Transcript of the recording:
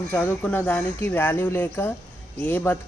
చదువుకున్న దానికి వాల్యూ లేక ఏ బతుకు.